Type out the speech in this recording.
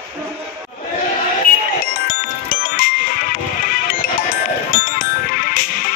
(no speech)